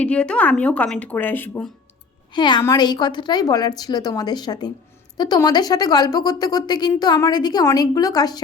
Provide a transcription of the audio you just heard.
ভিডিওতেও আমিও কমেন্ট করে আসবো। হ্যাঁ, আমার এই কথাটাই বলার ছিল তোমাদের সাথে। তো তোমাদের সাথে গল্প করতে করতে কিন্তু আমার এদিকে অনেকগুলো কাজ।